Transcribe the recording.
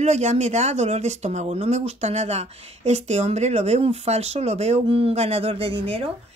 Ya me da dolor de estómago, no me gusta nada este hombre, lo veo un falso, lo veo un ganador de dinero.